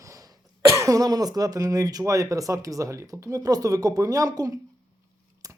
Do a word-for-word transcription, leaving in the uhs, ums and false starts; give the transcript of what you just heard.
Вона, можна сказати, не відчуває пересадки взагалі. Тобто ми просто викопуємо ямку.